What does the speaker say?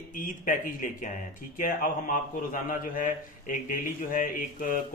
Eid package लेके आए हैं, ठीक है। अब हम आपको रोजाना जो है एक डेली जो है एक।